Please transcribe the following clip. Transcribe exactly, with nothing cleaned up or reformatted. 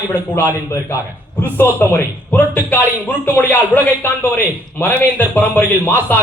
விடக்கூடாது என்பதற்காக புருஷோத்த முறை புரட்டுக்காளியின் குருட்டு மொழியால் உலகை காண்பவரே மறவேந்தர் பரம்பரையில் மாசா.